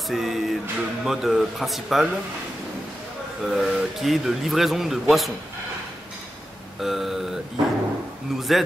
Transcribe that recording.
C'est le mode principal qui est de livraison de boissons. Il nous aide.